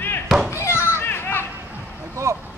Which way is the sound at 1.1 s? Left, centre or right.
Left.